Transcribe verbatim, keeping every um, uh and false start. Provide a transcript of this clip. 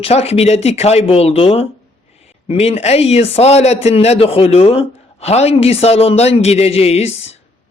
Uçak bileti kayboldu. Min eyyi saletin nedhulu? Hangi salondan gideceğiz?